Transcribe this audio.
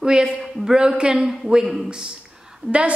With broken wings. The